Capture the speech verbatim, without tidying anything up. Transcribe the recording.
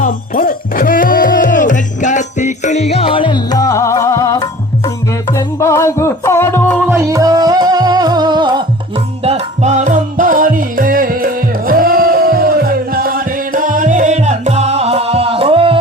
தெற்கத்தி கிளிகளெல்லாம் இங்கே தென்பாங்கு பாடுவையா இந்த பணந்தானிலே. நானே நானே நன்னா. ஓ.